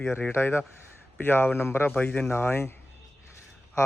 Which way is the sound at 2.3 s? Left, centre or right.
Left.